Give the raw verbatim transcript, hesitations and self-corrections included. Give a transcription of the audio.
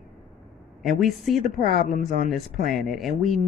And we see the problems on this planet, and we